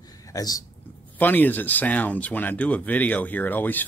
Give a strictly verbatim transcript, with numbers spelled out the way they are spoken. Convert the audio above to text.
As funny as it sounds, when I do a video here, it always